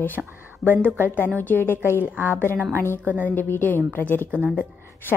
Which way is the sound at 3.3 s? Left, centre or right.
Left.